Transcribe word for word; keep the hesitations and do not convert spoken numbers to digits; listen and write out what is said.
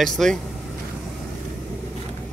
Nicely.